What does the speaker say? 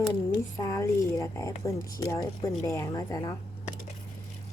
ลมีสาลี่แล้วก็แอปเปิลเขียวแอปเปิลแดงเนาะจ้ะเนาะ